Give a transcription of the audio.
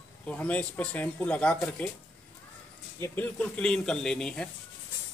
तो हमें इस पर शैम्पू लगा करके ये बिल्कुल क्लीन कर लेनी है।